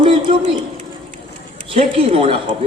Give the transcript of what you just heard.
তুমি, সে কি মনে হবে?